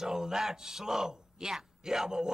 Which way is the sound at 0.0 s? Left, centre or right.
Centre.